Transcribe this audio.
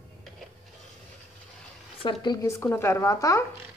Circle గీసుకున్న తర్వాత.